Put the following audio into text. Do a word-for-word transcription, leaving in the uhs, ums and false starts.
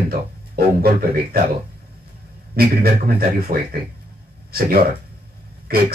O un golpe de Estado. Mi primer comentario fue este. Señor, qué